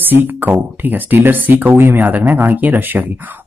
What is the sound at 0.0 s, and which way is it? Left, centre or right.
Speech, right.